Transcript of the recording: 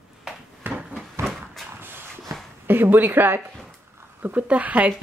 Booty crack. Look what the heck.